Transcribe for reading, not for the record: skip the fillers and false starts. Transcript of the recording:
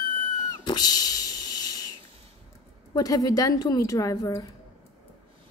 What have you done to me, driver?